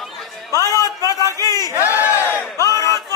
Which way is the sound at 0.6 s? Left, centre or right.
Left.